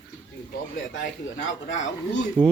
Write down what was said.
ซื้อของแล้วตายคือหนาวก็ได้อุ้ย